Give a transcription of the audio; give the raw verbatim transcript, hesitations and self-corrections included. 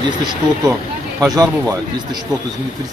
Если что-то, пожар бывает, если что-то землетрясение.